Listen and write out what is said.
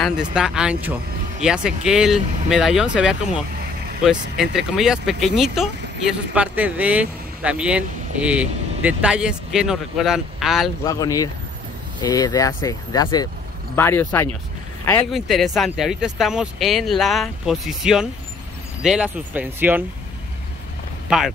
Está ancho y hace que el medallón se vea como, pues, entre comillas, pequeñito, y eso es parte de también detalles que nos recuerdan al Wagoneer de hace varios años. Hay algo interesante, ahorita estamos en la posición de la suspensión Park.